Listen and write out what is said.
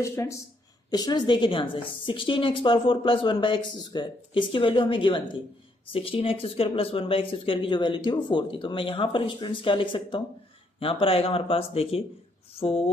Students देखिए ध्यान से, 16x power 4 plus 1 by x square, इसकी वैल्यू हमें गिवन थी 16x square plus 1 by x square की जो वैल्यू थी वो 4 थी। तो मैं यहाँ पर स्टूडेंट्स क्या लिख सकता हूँ, यहाँ पर आएगा हमारे पास देखिए 4।